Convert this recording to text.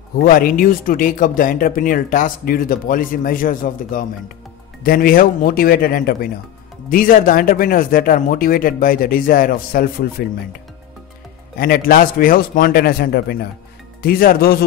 who are induced to take up the entrepreneurial task due to the policy measures of the government. Then we have motivated entrepreneur. These are the entrepreneurs that are motivated by the desire of self-fulfillment. And at last we have spontaneous entrepreneur. These are those who